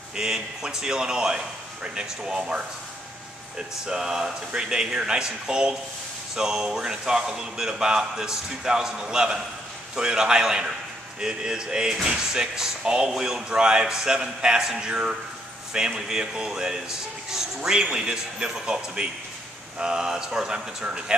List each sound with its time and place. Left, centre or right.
0.1 s speech: centre
3.8 s speech: centre